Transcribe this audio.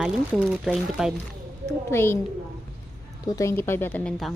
Galing 225, 220, 225 ya ta benta.